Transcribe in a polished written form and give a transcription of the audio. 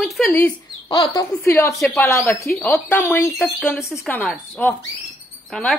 Muito feliz. Ó, tô com o filhote separado aqui. Ó o tamanho que tá ficando esses canários. Ó, canário.